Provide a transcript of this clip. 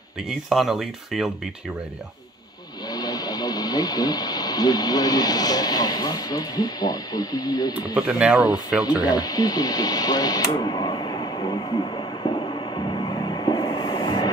The Ethon Elite Field BT radio. And other nations regretted the death of Rostov, who fought for 2 years. I put the narrower filter here. Ceasing to express their love for Cuba.